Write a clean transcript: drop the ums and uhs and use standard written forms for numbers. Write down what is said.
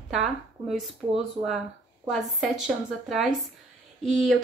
tá? Com meu esposo há quase 7 anos atrás. E eu